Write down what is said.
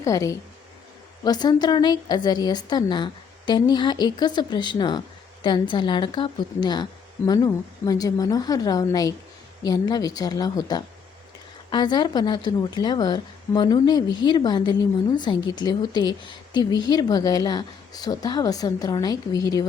का रे? वसंतराव नाईक आजारी असताना त्यांनी हा एकच प्रश्न त्यांचा लाडका पुतण्या मनू म्हणजे मनोहरराव नाईक यांना विचारला होता. आजारपणातून उठल्यावर मनूने विहीर बांधली म्हणून सांगितले होते. ती विहीर बघायला स्वतः वसंतराव नाईक विहिरीवर.